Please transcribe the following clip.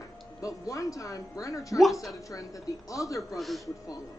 But one time, Brenner tried to set a trend that the other brothers would follow.